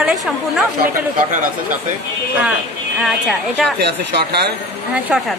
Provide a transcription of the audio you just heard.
সম্পূর্ণ metal. Shorter আছে সাথে। আচ্ছা, এটা সাথে আছে শর্টার। হ্যাঁ, শর্টার।